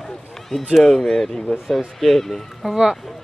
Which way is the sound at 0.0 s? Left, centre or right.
Centre.